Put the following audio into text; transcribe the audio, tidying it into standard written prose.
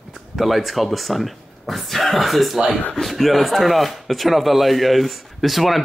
The light's called the sun. Let's turn off this light. Yeah, let's turn off that light, guys. This is what I'm